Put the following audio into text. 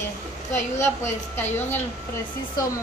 Tu ayuda pues cayó en el preciso momento.